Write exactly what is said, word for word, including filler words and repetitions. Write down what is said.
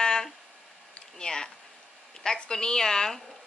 Niya. Text ko niya.